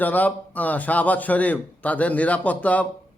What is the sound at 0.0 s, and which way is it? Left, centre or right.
A man's voice, left.